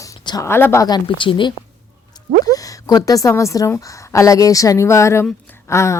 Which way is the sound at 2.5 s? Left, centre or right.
Left.